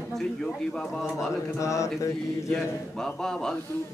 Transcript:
श्री योगी बाबा बालकनाथ की जय। बाबा बालक।